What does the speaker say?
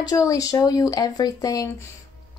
Gradually show you everything.